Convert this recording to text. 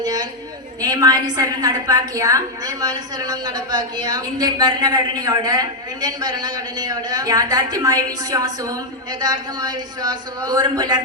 ഞാൻ നിയമാനുസരണം നടപ്പാക്കിയ ഇന്ത്യൻ ഭരണഘടനയോട് യാഥാർത്ഥ്യമായ വിശ്വാസവും യഥാർത്ഥമായ വിശ്വാസവും കൂറും.